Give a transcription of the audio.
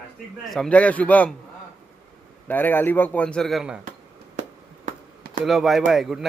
समझा क्या Shubham? Direct Alibag sponsor करना. चलो, bye bye, good night.